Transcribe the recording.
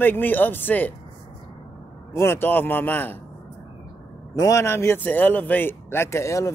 Make me upset. Gonna throw off my mind. Knowing I'm here to elevate like an elevator.